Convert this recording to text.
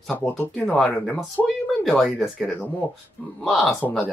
サポートっていうのはあるんで、まあそういう面ではいいですけれども、まあそんなじゃ